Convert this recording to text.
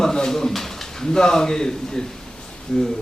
만나든 당당하게 이렇게 그.